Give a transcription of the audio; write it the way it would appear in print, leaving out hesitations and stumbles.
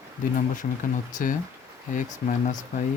2 নম্বর সমীকরণ হচ্ছে x minus 5।